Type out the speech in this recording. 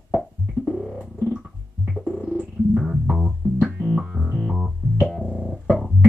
(no speech)